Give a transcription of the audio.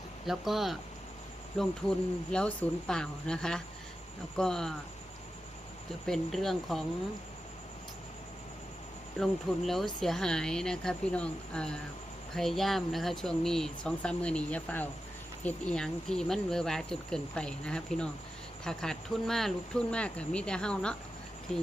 แล้วก็ ลงทุนแล้วสูญเปล่านะคะ แล้วก็ จะเป็นเรื่องของ ลงทุนแล้วเสียหายนะคะ พี่น้อง พยายามนะคะ ช่วงนี้2-3มื้อนี้อย่าฟ้าวเฮ็ดอีหยังที่มันเวอร์วาจนเกินไปนะคะ พี่น้องถ้าขาดทุนมาลุบทุนมากก็มีแต่เฮาเนาะที่